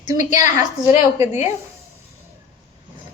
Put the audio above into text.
তুমি কেন হাসতেছো রে ওকে দিয়ে?